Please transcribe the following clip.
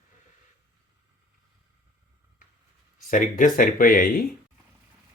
సరిగ్గా సరిపోయాయి.